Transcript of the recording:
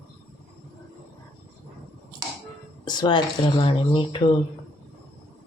સ્વાદ પ્રમાણે મીઠું.